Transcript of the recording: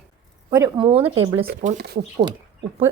ഒരു 3 table spoon ഉപ്പ്.